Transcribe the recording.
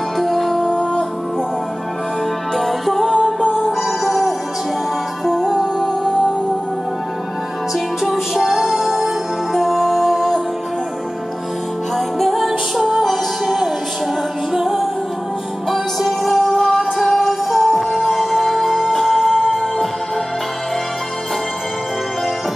的我，掉落梦的家伙，镜中生的口，还能说些什么？Or see the waterfall。